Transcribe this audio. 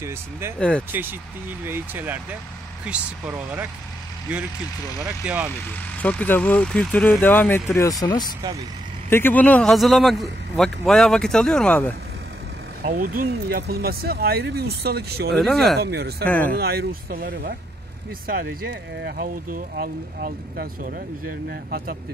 Çerçevesinde Evet. çeşitli il ve ilçelerde kış sporu olarak, yörük kültürü olarak devam ediyor. Çok güzel, bu kültürü devam ettiriyorsunuz. Tabii. Peki bunu hazırlamak bayağı vakit alıyor mu abi? Havudun yapılması ayrı bir ustalık işi. Onu biz Öyle mi? yapamıyoruz. Tabii He. onun ayrı ustaları var. Biz sadece havudu aldıktan sonra üzerine hatap.